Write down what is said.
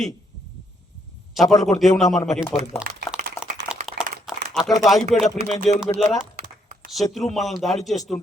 చప్పట్లు కూడా దేవుని నామాన్ని మహింపరుద్దాం. అక్కడతో ఆగిపోయాడు ప్రియమైన దేవుని బిడ్డలారా? శత్రువు మనల్ని దాడి చేస్తుంటే.